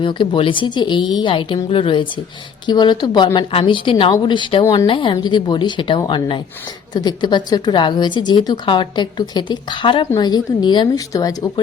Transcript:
ওকে বলেছি যে এই এই আইটেমগুলো রয়েছে। কি বলতো, মানে আমি যদি নাও বলি সেটাও অন্যায়, আর আমি যদি বলি সেটাও অন্যায়। তো দেখতে পাচ্ছ একটু রাগ হয়েছে, যেহেতু খাবারটা একটু খেতে খারাপ নয়, যেহেতু নিরামিষ তো আজ উপরে।